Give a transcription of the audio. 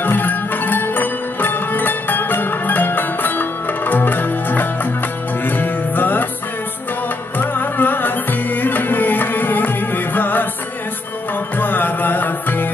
Είδα σε στο παραθύρι, είδα σε στο παραθύρι.